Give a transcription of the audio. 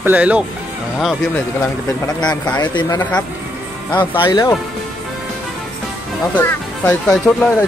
ไปเลยลูกอ้าวพี่ออมเล็ตกำลังจะเป็นพนักงานขายไอติมแล้วนะครับ อ้าวใส่เร็ว เอาใส่ชุดเลยใส่